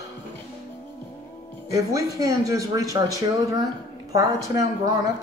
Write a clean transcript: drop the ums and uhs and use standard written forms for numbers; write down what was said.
If we can just reach our children prior to them growing up.